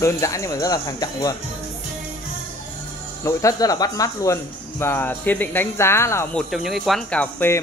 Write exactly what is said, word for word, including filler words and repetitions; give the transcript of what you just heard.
Đơn giản nhưng mà rất là sang trọng luôn. Nội thất rất là bắt mắt luôn. Và Thiên Định đánh giá là một trong những cái quán cà phê.